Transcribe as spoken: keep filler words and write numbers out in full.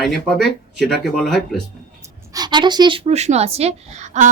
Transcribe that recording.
মাইনে পাবে, সেটাকে বলা হয় প্লেসমেন্ট। একটা শেষ প্রশ্ন আছে।